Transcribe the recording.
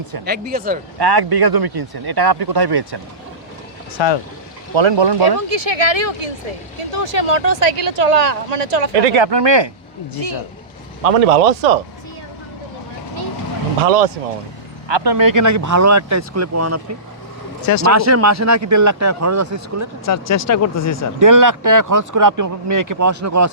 এক বিঘা স্যার। এক বিঘা জমি কিনছেন, এটা আপনি কোথায় পেয়েছেন? স্যার। বলেন বলেন বলেন। এবং কি সে গাড়িও কিনছে, কিন্তু সে মোটর সাইকেলে চলাফেরা। এটা কি আপনার মেয়ে? জি স্যার। মামনি ভালো আছো? ভালো আছি মামনি। আপনার মেয়েকে নাকি ভালো একটা স্কুলে পড়ান আপনি? চেষ্টা মাসে মাসে নাকি 1.5 লাখ টাকা খরচ আছে স্কুলে? স্যার, চেষ্টা করতেছি স্যার। 1.5 লাখ টাকা খরচ করে আপনি আপনার মেয়েকে পড়াশোনা করাচ্ছেন।